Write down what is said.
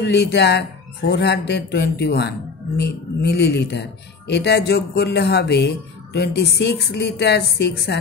Litre 421 millilitre. এটা যোগ করলে হবে 26 litre 6।